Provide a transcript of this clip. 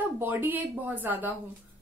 Body एक बहुत ज्यादा हो।